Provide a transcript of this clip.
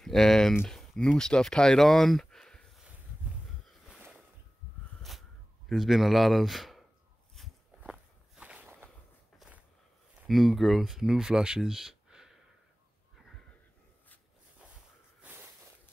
And new stuff tied on. There's been a lot of new growth, new flushes.